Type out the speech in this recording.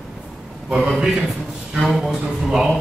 But what we can show also through our